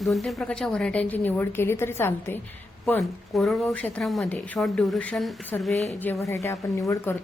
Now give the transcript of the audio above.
2-3 प्रकारच्या व्हरायट्यांची निवड केली तरी चालते, पण कोरडवाहू क्षेत्रामध्ये शॉर्ट ड्युरेशन सर्वे जे व्हरायटी आपण निवड करतो.